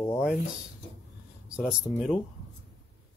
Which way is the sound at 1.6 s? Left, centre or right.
Centre.